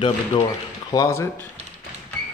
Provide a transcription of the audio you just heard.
Double door closet.